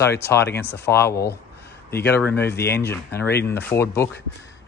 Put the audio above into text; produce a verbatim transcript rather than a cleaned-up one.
So tight against the firewall that you got to remove the engine. And reading the Ford book,